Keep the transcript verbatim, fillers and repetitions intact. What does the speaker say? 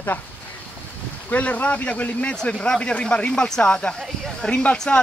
Quella è rapida, quella in mezzo è rapida e rimbalzata. Rimbalzata.